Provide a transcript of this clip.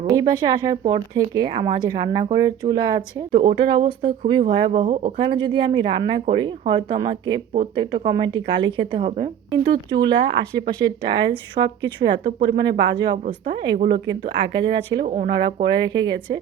এই বাসায় আসার পর থেকে আমার যে রান্নাঘরের চুলা আছে, তো ওটার অবস্থা খুবই ভয়াবহ। ওখানে যদি আমি রান্না করি হয়তো আমাকে প্রত্যেকটা কমেন্টই গালি খেতে হবে। কিন্তু চুলা, আশেপাশের টাইলস সব কিছু এত পরিমাণে বাজে অবস্থা, এগুলো কিন্তু আগে যারা ছিল ওনারা করে রেখে গেছে।